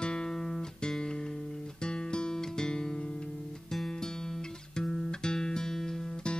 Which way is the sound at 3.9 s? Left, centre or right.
Left.